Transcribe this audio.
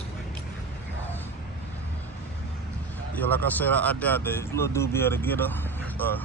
Yeah, like I said, I doubt that little dude be able to get a